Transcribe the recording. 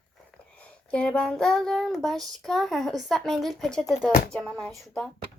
Yara bandı alıyorum. Başka ıslak mendil, peçete de alacağım hemen şuradan.